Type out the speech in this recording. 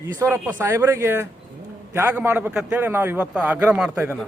ಈಶ್ವರಪ್ಪ ಸಾಹೇಬರಿಗೆ ತ್ಯಾಗ ಮಾಡ್ಬೇಕಂತೇಳಿ ನಾವು ಇವತ್ತು ಆಗ್ರಹ ಮಾಡ್ತಾ ಇದ್ದೇನೆ.